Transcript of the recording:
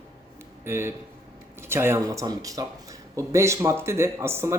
Hikaye anlatan bir kitap. O 5 madde de aslında.